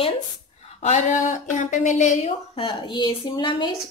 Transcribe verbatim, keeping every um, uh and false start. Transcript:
और यहाँ पे मैं ले रही हूँ ये शिमला मिर्च।